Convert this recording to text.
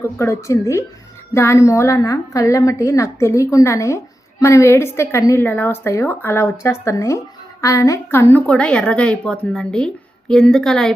ఇక్కడ వచ్చింది. దాని మూలాన కళ్ళెమ్మటి నాకు తెలియకుండానే మనం ఏడిస్తే కన్నీళ్ళు ఎలా వస్తాయో అలా వచ్చేస్తున్నాయి. అలానే కన్ను కూడా ఎర్రగా అయిపోతుందండి. ఎందుకు అలా?